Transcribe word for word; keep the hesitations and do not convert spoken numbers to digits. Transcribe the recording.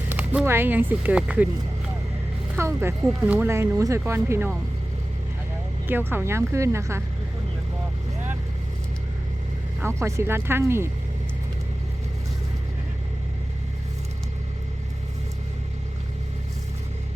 บ่ไหวยังสิเกิดขึ้น เข้ากับคุบหนูไรหนูสะก้อนพี่น้อง เกี่ยวเขาย่ามขึ้นนะคะ เอาขอสิรัดทางนี่